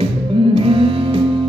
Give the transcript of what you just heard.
Mm-hmm.